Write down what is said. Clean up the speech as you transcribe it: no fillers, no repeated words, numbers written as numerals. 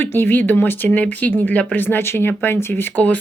Відомості, необхідні для призначення пенсії.